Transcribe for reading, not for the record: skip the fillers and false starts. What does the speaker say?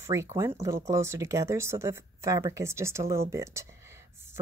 Frequent, a little closer together, so the fabric is just a little bit.